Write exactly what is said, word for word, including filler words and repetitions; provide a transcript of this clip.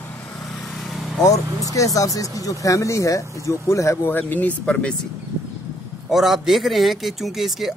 और उसके हिसाब से इसकी जो फैमिली है, जो कुल है, वो है मिनी स्पर्मेसी। और आप देख रहे हैं कि चूंकि इसके।